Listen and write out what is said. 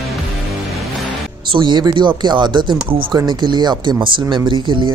सो ये वीडियो आपकी आदत इंप्रूव करने के लिए, आपके मसल मेमोरी के लिए।